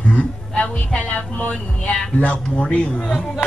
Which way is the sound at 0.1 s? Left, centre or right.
Left.